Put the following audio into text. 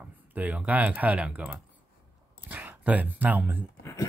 对，我刚才开了两个嘛。对，那我们。